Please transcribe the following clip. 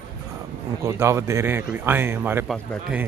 उनको दावत दे रहे हैं कि आएँ, हमारे पास बैठें।